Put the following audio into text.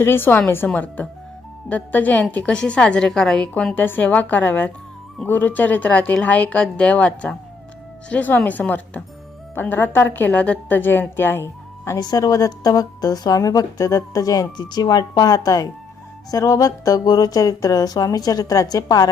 श्री स्वामी समर्थ. दत्त जयंती कशी साजरी करावी, कोणत्या सेवा कराव्यात, गुरुचरित्रातील हा एक अध्याय वाचा. श्री स्वामी समर्थ. 15 तारखेला दत्त जयंती आहे आणि सर्व दत्तभक्त, स्वामी भक्त दत्त जयंतीची वाट पाहत आहे. सर्व भक्त गुरुचरित्र, स्वामी चरित्राचे पारायण.